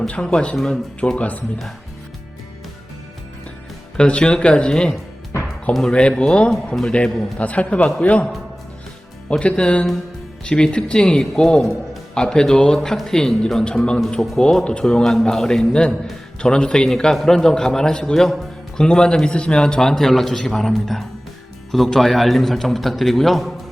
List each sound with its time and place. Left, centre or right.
0.1 s a man's voice: left
1.1 s a man's voice: left
3.9 s a man's voice: centre
9.4 s a man's voice: left; by 23.6 s centre